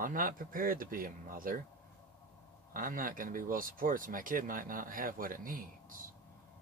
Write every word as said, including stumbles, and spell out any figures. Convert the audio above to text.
I'm not prepared to be a mother. I'm not gonna be well supported, so my kid might not have what it needs.